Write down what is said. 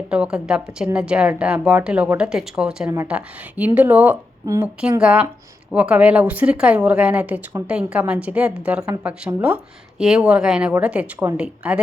ఒక చిన్న బాటిల్లో కూడా తెచ్చుకోవచ్చు అనమాట. ఇందులో ముఖ్యంగా ఒకవేళ ఉసిరికాయ ఊరగాయన తెచ్చుకుంటే ఇంకా మంచిది. అది దొరకని పక్షంలో ఏ ఊరగాయనా కూడా తెచ్చుకోండి. అదే.